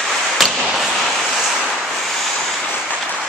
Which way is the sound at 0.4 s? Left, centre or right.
Centre.